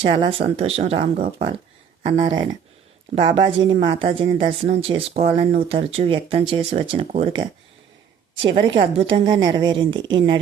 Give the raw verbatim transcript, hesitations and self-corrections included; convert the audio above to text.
చాలా సంతోషం రామ్ గోపాల్ అన్నారు ఆయన. బాబాజీని మాతాజీని దర్శనం చేసుకోవాలని నువ్వు తరచూ వ్యక్తం చేసి వచ్చిన కోరిక చివరికి అద్భుతంగా నెరవేరింది. ఈ నడి.